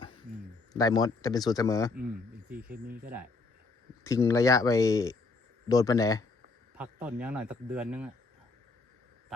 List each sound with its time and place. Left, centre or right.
0.7 s speech: centre
2.6 s speech: right
4.0 s speech: centre
6.7 s speech: centre